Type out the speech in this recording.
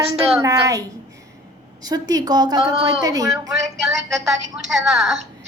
Calendar নাই সত্যি। কালকে কয় তারিখ? উপরে ক্যালেন্ডার তারিখ উঠে না।